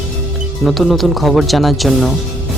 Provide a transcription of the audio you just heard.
নতুন নতুন খবর জানার জন্য।